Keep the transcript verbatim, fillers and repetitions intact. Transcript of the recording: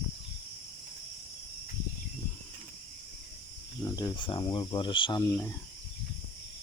এটা হচ্ছে আমার ঘরের সামনে।